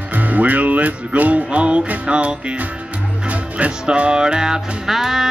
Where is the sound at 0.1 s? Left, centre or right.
Right.